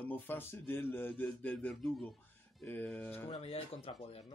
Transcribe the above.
Mofarse del verdugo. Es como una medida de contrapoder, ¿no?